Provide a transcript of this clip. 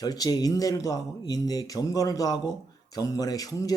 절제에 인내를 더하고 인내에 경건을 더하고 경건에 형제.